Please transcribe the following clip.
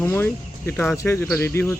সময় যেটা আছে, যেটা রেডি হচ্ছে।